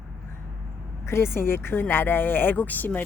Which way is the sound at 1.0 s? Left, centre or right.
Left.